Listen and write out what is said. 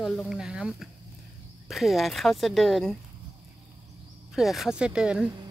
ลงน้ำ เผื่อเขาจะเดิน เผื่อเขาจะเดิน